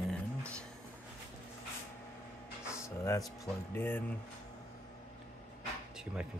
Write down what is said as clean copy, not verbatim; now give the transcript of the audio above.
And so that's plugged in to my